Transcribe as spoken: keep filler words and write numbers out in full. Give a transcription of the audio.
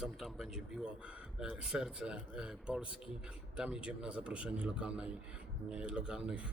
Tam będzie biło serce Polski. Tam jedziemy na zaproszenie lokalnej, lokalnych.